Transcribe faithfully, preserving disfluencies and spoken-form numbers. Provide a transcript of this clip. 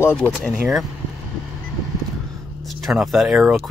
Plug what's in here. Let's turn off that air real quick.